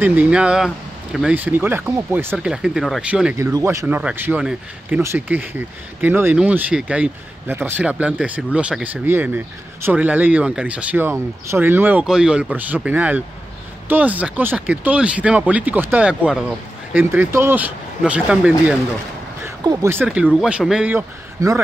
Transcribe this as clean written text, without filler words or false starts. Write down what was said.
Indignada que me dice: Nicolás, ¿cómo puede ser que la gente no reaccione, que el uruguayo no reaccione, que no se queje, que no denuncie que hay la tercera planta de celulosa que se viene, sobre la ley de bancarización, sobre el nuevo código del proceso penal? Todas esas cosas que todo el sistema político está de acuerdo, entre todos nos están vendiendo. ¿Cómo puede ser que el uruguayo medio no